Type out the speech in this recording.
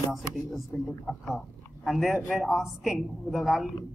Velocity is going to occur. And they were asking the value.